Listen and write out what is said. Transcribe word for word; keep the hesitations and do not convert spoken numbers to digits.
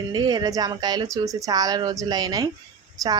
ఎర్ర జామకాయలు చూసి చాలా రోజులైనాయి. చాలా.